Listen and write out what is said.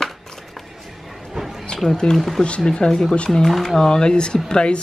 इसको कहते हैं, कुछ लिखा है कि कुछ नहीं है। गाइस इसकी प्राइस।